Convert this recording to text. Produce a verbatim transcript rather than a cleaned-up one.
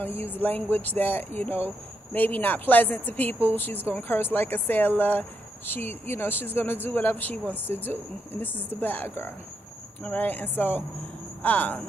Use language that, you know, maybe not pleasant to people. She's gonna curse like a sailor. She, you know, she's gonna do whatever she wants to do. And this is the bad girl. All right. And so, um,